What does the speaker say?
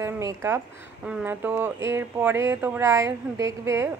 Makeup. তো এরপরে তোমরা দেখবে।